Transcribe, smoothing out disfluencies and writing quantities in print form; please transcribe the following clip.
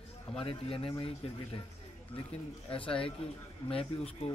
हमारे डीएनए में ही क्रिकेट है, लेकिन ऐसा है कि मैं भी उसको।